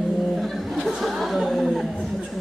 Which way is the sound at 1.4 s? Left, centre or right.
Centre.